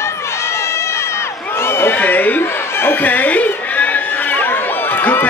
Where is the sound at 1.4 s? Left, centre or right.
Left.